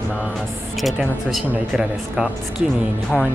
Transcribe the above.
ます。携帯の通信料いくらですか？月に日本円。